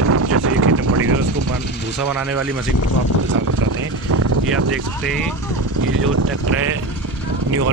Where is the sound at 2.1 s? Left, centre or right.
Centre.